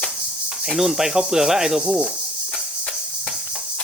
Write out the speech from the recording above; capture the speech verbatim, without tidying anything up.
ไอ้นู่นไปเข้าเปลือกแล้วไอ้ตัวผู้